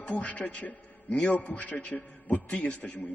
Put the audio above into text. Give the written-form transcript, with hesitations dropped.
Opuszczę Cię, nie opuszczę Cię, bo Ty jesteś moim.